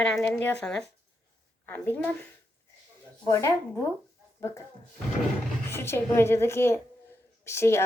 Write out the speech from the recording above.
Öğrendin diyorsanız ben bilmem. Bu arada bu bakın şu çekmecedeki şeyi.